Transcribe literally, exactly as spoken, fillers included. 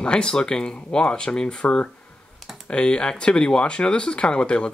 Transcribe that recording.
Nice looking watch. I mean, for a activity watch, you know, this is kind of what they look